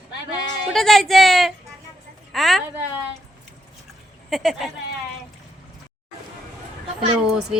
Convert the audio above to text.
कुठे जायचंय? हा. हॅलो, श्री.